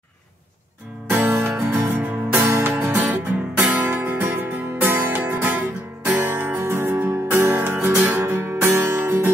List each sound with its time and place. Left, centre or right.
1.1 s music: right
3.8 s guitar: right
4.2 s music: right
6.2 s music: right